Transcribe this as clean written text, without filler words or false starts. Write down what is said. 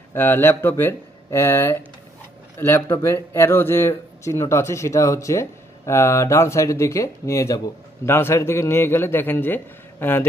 ল্যাপটপের অ্যারো যে চিহ্নটা আছে সেটা হচ্ছে ডান সাইডের দিকে নিয়ে যাব। ডান সাইডের দিকে নিয়ে গেলে দেখেন যে।